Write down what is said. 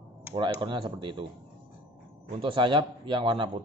Pola ekornya seperti itu. Untuk sayap yang warna putih.